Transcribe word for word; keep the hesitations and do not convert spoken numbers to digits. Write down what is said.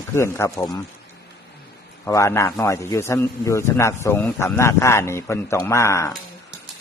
ขึ้นครับผม เพราะว่านาคน้อยที่อยู่สำอยู่สำนักสงฆ์ทำนาค่านี่เพิ่นต้องมา